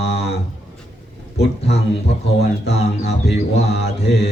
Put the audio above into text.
พุทธัง ภะคะวันตัง อะภิวาเท